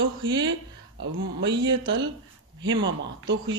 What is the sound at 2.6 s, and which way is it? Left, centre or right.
Speech, right.